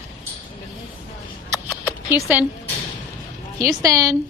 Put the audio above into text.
Houston. Houston.